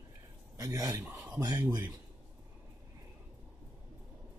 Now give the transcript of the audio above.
I got him. I'm gonna hang with him.